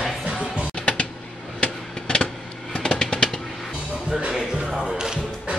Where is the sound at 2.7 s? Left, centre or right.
Centre.